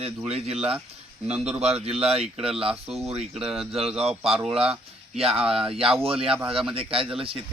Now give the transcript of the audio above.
धुळे जिल्हा, नंदुरबार जिल्हा, इकडं लासूर, इकडं जळगाव, पारोळा, यावल या भागामध्ये काय झालं, शेती.